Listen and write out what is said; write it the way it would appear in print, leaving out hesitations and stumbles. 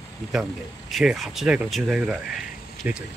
いたんで、計8台から10台ぐらい出てる。